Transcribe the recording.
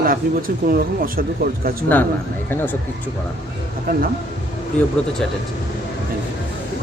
আপনি বলছেন কোনো রকম অসাধু কাজ? না না না, এখানে ওসব কিচ্ছু করা হয় না। আপনার নাম? প্রিয়ব্রত চ্যাটার্জি। Thank you.